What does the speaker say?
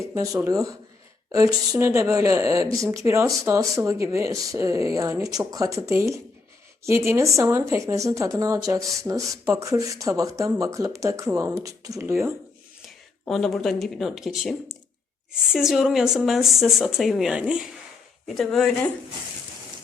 Pekmez oluyor. Ölçüsüne de böyle bizimki biraz daha sıvı gibi, yani çok katı değil. Yediğiniz zaman pekmezin tadını alacaksınız. Bakır tabaktan bakılıp da kıvamı tutturuluyor. Onu da buradan dipnot geçeyim. Siz yorum yazın, ben size satayım yani. Bir de böyle.